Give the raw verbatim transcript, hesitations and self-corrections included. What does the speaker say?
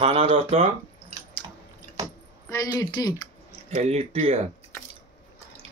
खाना दोस्तों। लिट्टी। ये लिट्टी है।